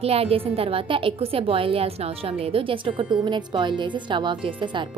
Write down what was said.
Add చేసిన తర్వాత ఎక్కువసేపు బాయిల్ చేయాల్సిన అవసరం లేదు, జస్ట్ ఒక 2 మినిట్స్ బాయిల్ చేసి స్టవ్ ఆఫ్ చేస్తే సరిపోతుంది.